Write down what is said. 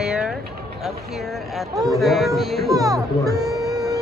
Up here at the Prairie View.